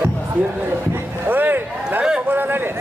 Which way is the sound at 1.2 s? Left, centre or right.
Right.